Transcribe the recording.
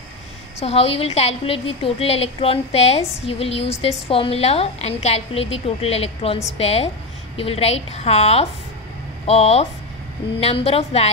So how you will calculate the total electron pairs? You will use this formula and calculate the total electrons pair. You will write half of number of